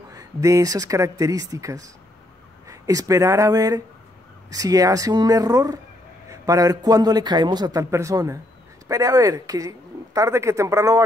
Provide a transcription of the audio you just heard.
de esas características. Esperar a ver si hace un error para ver cuándo le caemos a tal persona. Espere a ver, que tarde que temprano va.